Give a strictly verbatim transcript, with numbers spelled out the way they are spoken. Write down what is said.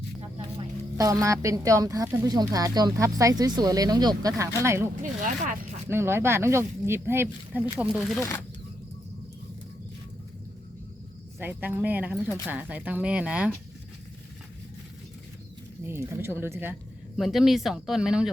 รับตังใหม่ ต่อมาเป็นจอมทัพท่านผู้ชมค่ะจอมทัพไซส์สวยๆเลยน้องหยกกระถางเท่าไหร่ลูก หนึ่งร้อยบาทค่ะ หนึ่งร้อยบาทน้องหยกหยิบให้ท่านผู้ชมดูสิลูกใส่ตั้งแม่นะคะท่านผู้ชมค่ะใส่ตั้งแม่นะ นี่ท่านผู้ชมดูสิคะเหมือนจะมีสองต้นไหมน้องหยก